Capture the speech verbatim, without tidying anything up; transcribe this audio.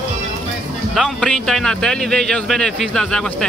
Dá um print aí na tela e veja os benefícios das águas termais.